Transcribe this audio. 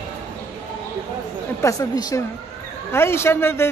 Ang pasabisyon. Ay, siya na.